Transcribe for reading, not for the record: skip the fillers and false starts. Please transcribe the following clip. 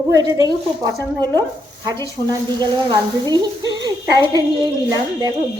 তবু এটা দেখে খুব পছন্দ হলো, খাঁটি সোনা দিয়ে গেল আমার বান্ধবী, তাই এটা নিয়ে নিলাম। দেখো।